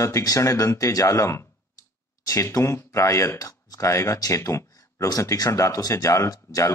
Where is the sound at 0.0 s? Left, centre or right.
Left.